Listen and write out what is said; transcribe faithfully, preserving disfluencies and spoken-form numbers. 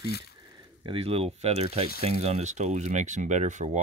Feet. Got these little feather type things on his toes that makes him better for walking.